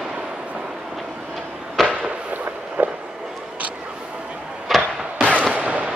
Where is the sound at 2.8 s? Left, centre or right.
Right.